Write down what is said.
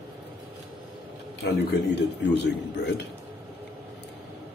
And you can eat it using bread.